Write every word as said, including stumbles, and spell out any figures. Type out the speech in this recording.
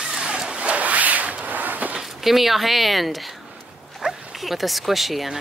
Give me your hand with a squishy in it.